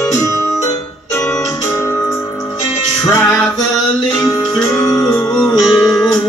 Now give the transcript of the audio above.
Traveling through.